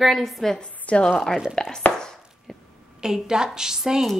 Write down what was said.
Granny Smith still are the best. A Dutch saying.